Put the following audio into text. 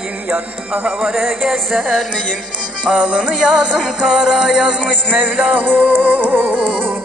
Yar avare gezer miyim? Alını yazım kara yazmış Mevlahu.